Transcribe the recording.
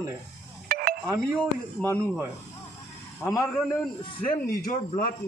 আমিও মানুহ হয়, আমাৰ কাৰণেও ছেম নিজৰ ব্লাড।